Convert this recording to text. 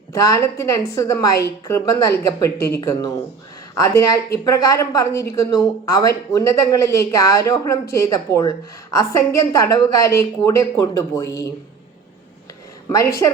ദാനത്തിനനുസൃതമായി കൃപ നൽകപ്പെട്ടിരിക്കുന്നു. അതിനാൽ ഇപ്രകാരം പറഞ്ഞിരിക്കുന്നു, അവൻ ഉന്നതങ്ങളിലേക്ക് ആരോഹണം ചെയ്തപ്പോൾ അസംഖ്യം തടവുകാരെ കൂടെ കൊണ്ടുപോയി. മനുഷ്യർ.